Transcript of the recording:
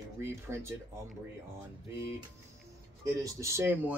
Reprinted Umbreon V. It is the same one.